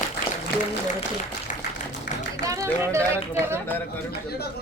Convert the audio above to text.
ഇതാണ് നമ്മുടെ ഡയറക്ടർ.